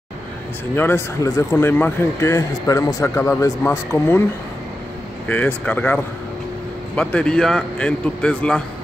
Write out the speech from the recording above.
Y señores, les dejo una imagen que esperemos sea cada vez más común, que es cargar batería en tu Tesla.